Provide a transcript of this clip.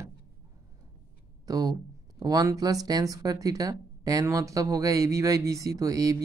तो 1 plus tan square theta, tan मतलब होगा AB by BC, तो AB।